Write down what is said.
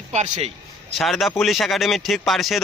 পাশেই। সারদা পুলিশ একাডেমির ঠিক পাশে।